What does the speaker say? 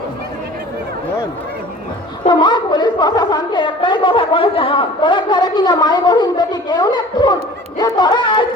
तो मैं पुलिस प्रशासन के একটাই কথা কহে চাই, তোরা ঘরে কিনা মাই বহিন বেটি কেউ নেথুন যে তোরা আজ।